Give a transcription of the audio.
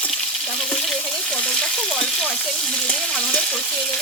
দেখো বন্ধুরা, এখানে পটলটা খুব অল্প আছে, আমি ধীরে ধীরে ভালোভাবে কষিয়ে নেব।